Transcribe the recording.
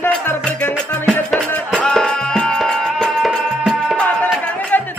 తరపున గంగతనం చేస్తున్నా. గంగ.